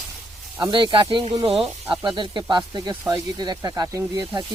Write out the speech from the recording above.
আমরা এই কাটিংগুলো আপনাদেরকে 5 থেকে 6 গিটের একটা কাটিং দিয়ে থাকি।